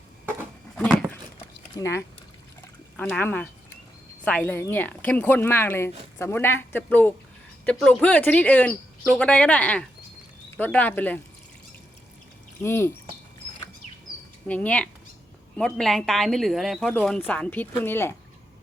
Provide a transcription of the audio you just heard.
เนี่ย นี่นะ เอาน้ำมา ใส่เลยเนี่ย เข้มข้นมากเลย สมมุตินะ จะปลูกพืชชนิดอื่น ปลูกอะไรก็ได้อะ รดราดไปเลย นี่ อย่างเงี้ย มดแมลงตายไม่เหลือเลย เพราะโดนสารพิษพวกนี้แหละ